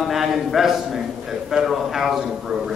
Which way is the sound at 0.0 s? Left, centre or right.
Centre.